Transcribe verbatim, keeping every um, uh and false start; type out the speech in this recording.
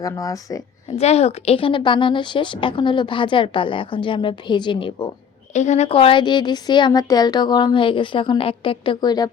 আছে। যাই হোক, এখানে বানানো শেষ, এখন হলো ভাজার পালা। এখন যে আমরা ভেজে নিব। এখানে কড়াই দিয়ে দিছি, আমার তেলটা গরম হয়ে গেছে। এখন একটা একটা কইরা।